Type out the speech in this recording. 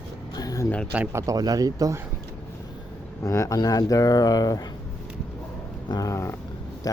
Meron tayong patola rito. Another.